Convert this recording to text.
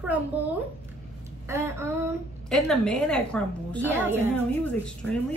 Crumbl. And the man at Crumbl. Shout out to him. He was extremely